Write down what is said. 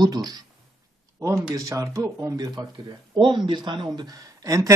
Budur. 11 çarpı 11 faktöriyel. 11 tane 11.